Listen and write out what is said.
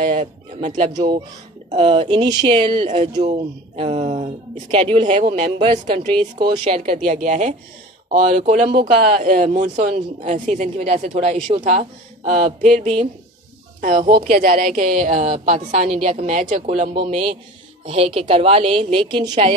मतलब जो इनिशियल जो स्केड्यूल है वो मेंबर्स कंट्रीज़ को शेयर कर दिया गया है। और कोलंबो का मानसून सीज़न की वजह से थोड़ा इशू था, फिर भी होप किया जा रहा है कि पाकिस्तान इंडिया का मैच कोलंबो में है कि करवा लें, लेकिन शायद।